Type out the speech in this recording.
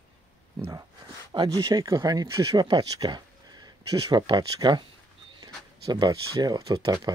No. A dzisiaj, kochani, przyszła paczka. Przyszła paczka. Zobaczcie, oto ta